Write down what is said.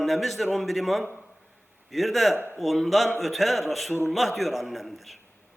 Annemizdir 11 imam. Bir de ondan öte Resulullah diyor annemdir.